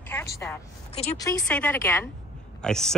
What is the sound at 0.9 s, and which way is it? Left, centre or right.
Speech, left.